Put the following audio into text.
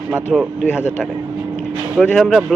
মাত্র 2000 টাকায়। চলছে আমরা।